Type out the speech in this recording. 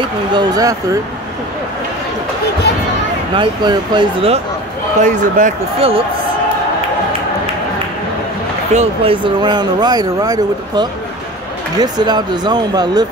Apron goes after it. Night player plays it up, plays it back to Phillips. Phillips plays it around the Ryder. Ryder with the puck. Gets it out the zone by lifting.